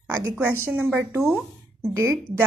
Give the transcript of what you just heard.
आगे question number 2, did the